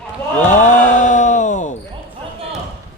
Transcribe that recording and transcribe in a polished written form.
와우.